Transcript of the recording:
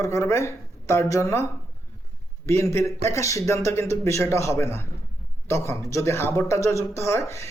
করবে, তার জন্য বিএনপির একা সিদ্ধান্ত কিন্তু বিষয়টা হবে না। তখন যদি হ্যাঁ ভোটটা জয়যুক্ত হয়,